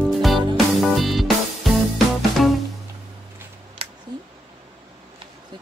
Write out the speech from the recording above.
Sekarang. See?